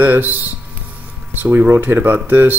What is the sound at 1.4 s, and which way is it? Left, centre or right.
Speech, right.